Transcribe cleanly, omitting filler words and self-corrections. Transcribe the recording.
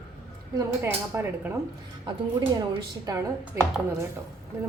ഇനി നമുക്ക് തേങ്ങാപ്പാൽ എടുക്കണം. അതും കൂടി ഞാൻ ഒഴിച്ചിട്ടാണ് വെക്കുന്നത് കേട്ടോ. ഇത്.